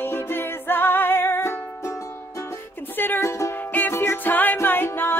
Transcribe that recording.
Desire. Consider if your time might not.